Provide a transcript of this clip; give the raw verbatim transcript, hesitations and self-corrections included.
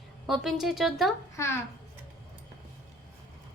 Open చేసి చూద్దాం. హా.